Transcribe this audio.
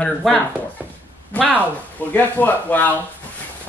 Wow. Wow. Well, guess what? Wow.